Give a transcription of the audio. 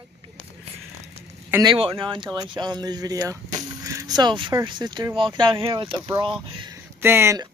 And they won't know until I show them this video. So if her sister walks out here with a bra, then